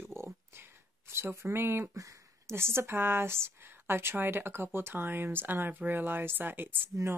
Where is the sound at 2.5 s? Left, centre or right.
Right.